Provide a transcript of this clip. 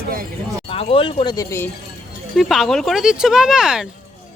পাগল করে দেবে। তুমি পাগল করে দিচ্ছ বাবার।